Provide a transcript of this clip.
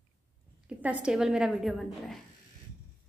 कितना स्टेबल मेरा वीडियो बन रहा है।